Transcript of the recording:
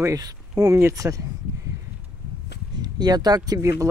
Умница. Я так тебе благодарна.